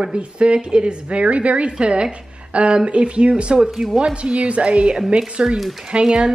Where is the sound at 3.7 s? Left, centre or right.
Centre.